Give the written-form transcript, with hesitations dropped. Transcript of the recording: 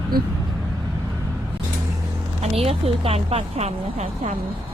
อันนี้ก็คือการปักชำนะคะชำ